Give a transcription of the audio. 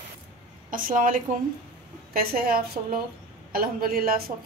अस्सलाम वालेकुम, कैसे हैं आप सब लोग? अल्हम्दुलिल्लाह सब।